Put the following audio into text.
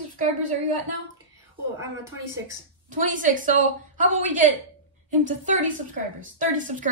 Subscribers are you at now? Well, I'm at 26. 26. So how about we get him to 30 subscribers? 30 subscribers.